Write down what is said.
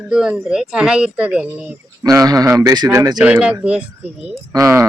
ಅಂದ್ರೆ ಚೆನ್ನಾಗಿರ್ತದೆ ಎಣ್ಣೆ ಇದು. ಹಾ ಹಾ ಹಾ ಬೇಯಿಸಿದ ಎಣ್ಣೆ ಚೆನ್ನಾಗಿದೆ. ಕ್ಲೀನಾಗಿ ಬೇಯಿಸ್ತೀವಿ.